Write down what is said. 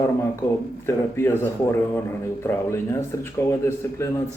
Фармакотерапія захворювань органів травлення, стрічкова дисципліна.